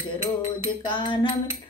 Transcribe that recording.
रोज Kanha.